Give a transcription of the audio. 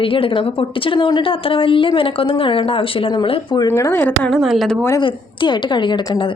കഴുകിയെടുക്കണം. അപ്പോൾ പൊട്ടിച്ചിടുന്നത് കൊണ്ടിട്ട് അത്ര വലിയ മെനക്കൊന്നും കഴുകേണ്ട ആവശ്യമില്ല. നമ്മൾ പുഴുങ്ങണ നേരത്താണ് നല്ലതുപോലെ വൃത്തിയായിട്ട് കഴുകിയെടുക്കേണ്ടത്.